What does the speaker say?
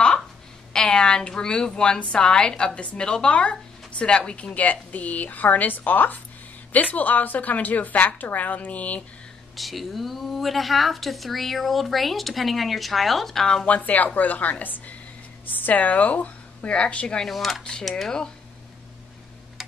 And remove one side of this middle bar so that we can get the harness off. This will also come into effect around the 2.5 to 3 year old range, depending on your child, once they outgrow the harness. So we're actually going to want to